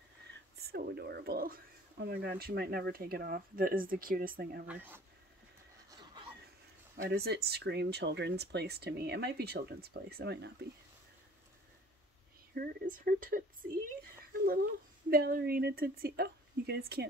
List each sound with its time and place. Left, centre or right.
0.7 s speech: right
4.6 s speech: centre
7.1 s speech: right
12.5 s speech: right